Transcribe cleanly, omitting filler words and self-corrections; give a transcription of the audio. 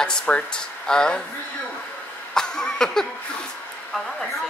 Expert of. A lot of things.